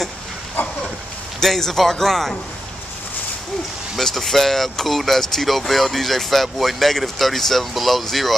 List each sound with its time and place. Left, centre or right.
0.6 s dog: left
1.4 s speech: centre
3.9 s speech: centre